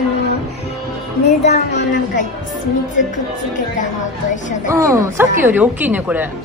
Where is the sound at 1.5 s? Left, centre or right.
Left.